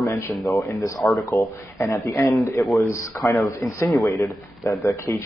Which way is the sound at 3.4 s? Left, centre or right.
Left.